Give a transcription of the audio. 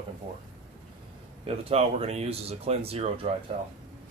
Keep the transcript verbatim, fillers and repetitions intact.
Looking for. The other towel we're going to use is a Cleanse Zero dry towel.